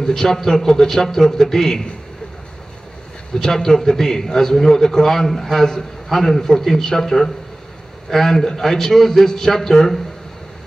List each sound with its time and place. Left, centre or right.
0.0 s a man's voice: centre
3.3 s a man's voice: centre
6.3 s a man's voice: centre